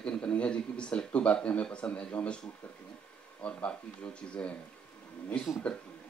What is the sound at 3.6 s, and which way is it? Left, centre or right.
Speech, left.